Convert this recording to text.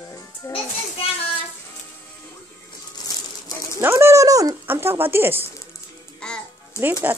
This is Grandma's. No, no, no, no. I'm talking about this. Leave that.